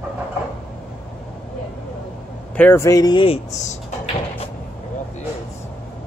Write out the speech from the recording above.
Pair of 88s. I got the eights.